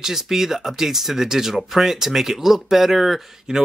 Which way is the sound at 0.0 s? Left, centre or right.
Centre.